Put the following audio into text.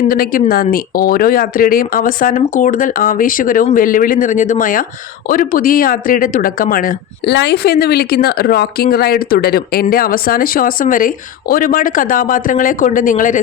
പിന്തുണയ്ക്കും നന്ദി. ഓരോ യാത്രയുടെയും അവസാനം കൂടുതൽ ആവേശകരവും വെല്ലുവിളി നിറഞ്ഞതുമായ ഒരു പുതിയ യാത്രയുടെ തുടക്കമാണ്. ലൈഫ് എന്ന് വിളിക്കുന്ന റോക്കിംഗ് റൈഡ് തുടരും. എന്റെ അവസാന ശ്വാസം വരെ ഒരുപാട് കഥാപാത്രങ്ങളെ കൊണ്ട് നിങ്ങളെ.